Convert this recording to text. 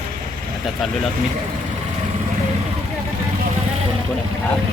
आता चाललेलो आहोत मी. कोण कोण हा?